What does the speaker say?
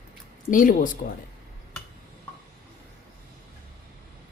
నీళ్ళు పోసుకోవాలి.